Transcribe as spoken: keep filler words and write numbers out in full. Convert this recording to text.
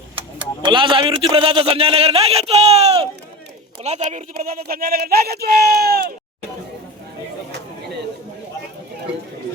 పొలాస అభివృద్ధి ప్రదాత సంజయ్ నగర్ నాయకత్వం! పొలాస అభివృద్ధి ప్రదాత సంజయ్ నగర్ నాయకత్వం!